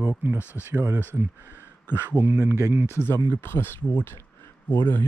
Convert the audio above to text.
Wirken, dass das hier alles in geschwungenen Gängen zusammengepresst wurde.